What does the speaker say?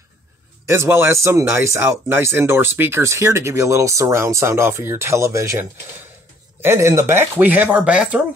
As well as some nice indoor speakers here to give you a little surround sound off of your television. And in the back, we have our bathroom.